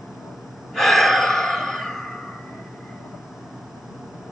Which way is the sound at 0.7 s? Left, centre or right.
Centre.